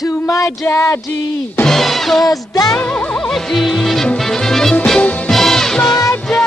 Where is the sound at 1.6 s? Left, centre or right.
Centre.